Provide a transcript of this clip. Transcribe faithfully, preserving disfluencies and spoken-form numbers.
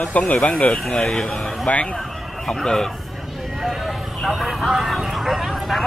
Có người bán được, người bán không được.